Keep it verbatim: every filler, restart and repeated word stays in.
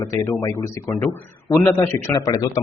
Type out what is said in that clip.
ಮೈಗೂಡಿಸಿಕೊಂಡು ಉನ್ನತ ಶಿಕ್ಷಣ ಪಡೆದು ತಮ್ಮ.